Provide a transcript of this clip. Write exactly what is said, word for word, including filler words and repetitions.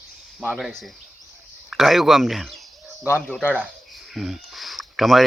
માગણી છે. કયું ગામ છે? ગામ જોટાડા. હમ. તમારે.